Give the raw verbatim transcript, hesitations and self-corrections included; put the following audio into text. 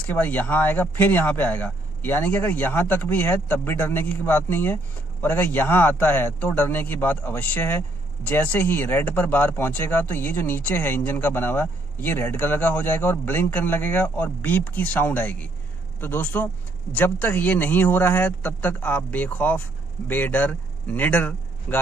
इसके बाद यहाँ आएगा, फिर यहाँ पे आएगा। यानी कि अगर यहाँ तक भी है तब भी डरने की बात नहीं है, और अगर यहाँ आता है तो डरने की बात अवश्य है। जैसे ही रेड पर बार पहुंचेगा तो ये जो नीचे है इंजन का बना हुआ, ये रेड कलर का हो जाएगा और ब्लिंक करने लगेगा और बीप की साउंड आएगी। तो दोस्तों जब तक ये नहीं हो रहा है तब तक आप बेखौफ, बेडर, निडर।